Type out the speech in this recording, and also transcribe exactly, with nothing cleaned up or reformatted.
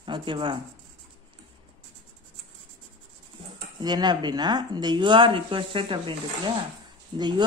ஓகேவா? இது என்ன அப்படின்னா, இந்த you are requested அப்படின்றது இல்லையா, இந்த யூ.